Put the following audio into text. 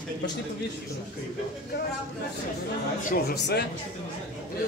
Пошли по вечеру. Що, вже все?